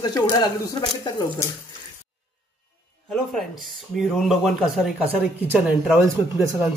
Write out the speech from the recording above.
कसे उडायला लागले, दुसरं पॅकेट टाक लवकर. हॅलो फ्रेंड्स, मी रोहन भगवान कासारे, कासारे किचन अँड ट्रॅव्हल्समध्ये तुमच्या सगळ्यांचं.